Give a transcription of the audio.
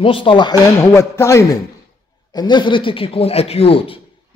مصطلحين هو ال timing. ال nephritic يكون acute.